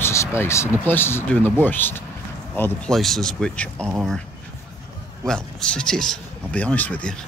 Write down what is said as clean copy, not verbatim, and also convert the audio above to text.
Of space, and the places that are doing the worst are the places which are, well, cities, I'll be honest with you.